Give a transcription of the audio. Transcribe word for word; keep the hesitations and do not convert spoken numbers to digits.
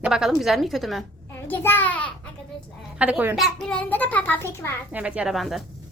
Bakalım güzel mi kötü mü? Güzel arkadaşlar. Hadi koyun. Ben, bir elimde de Peppa Pig var. Evet, yara bandı.